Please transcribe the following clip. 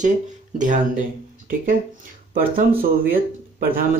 ध्यान दें, ठीक है। प्रथम सोवियत प्रधानमंत्री।